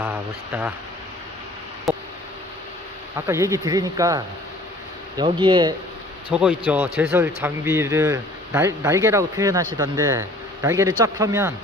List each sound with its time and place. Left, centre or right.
0.0 s speech: centre
1.9 s a sound: centre
3.2 s speech: centre
6.3 s speech: centre